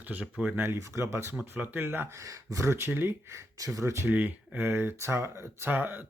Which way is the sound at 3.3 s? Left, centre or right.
Right.